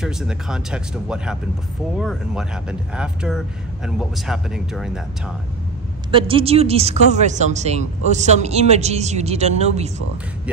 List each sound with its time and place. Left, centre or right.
0.0 s speech: centre
6.1 s speech: right